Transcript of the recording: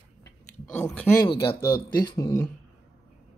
Okay, we got the Disney.